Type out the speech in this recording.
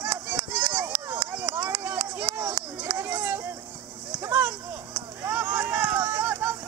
Mario, it's you. It's you. Come on.